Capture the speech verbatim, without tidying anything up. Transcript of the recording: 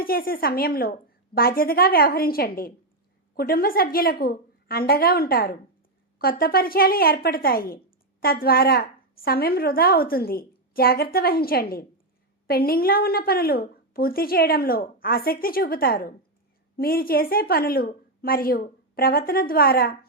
చేసే సమయంలో బాధ్యతగా వ్యవహరించండి. కుటుంబ సభ్యులకు అండగా ఉంటారు. కొత్త పరిచయాలు ఏర్పడతాయి. తద్వారా సమయం వృధా అవుతుంది. జాగ్రత్త వహించండి. పెండింగ్లో ఉన్న పనులు పూర్తి చేయడంలో ఆసక్తి చూపుతారు. మీరు చేసే పనులు మరియు ప్రవర్తన ద్వారా.